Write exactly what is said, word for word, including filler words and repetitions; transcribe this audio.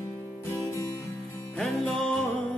And Lord.